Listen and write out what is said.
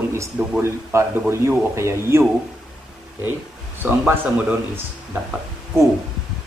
Is W o kaya U. Okay? So, ang basa mo doon is dapat ku.